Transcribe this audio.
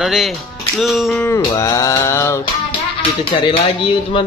Deh. Lung, wow. Kita cari lagi yuk teman.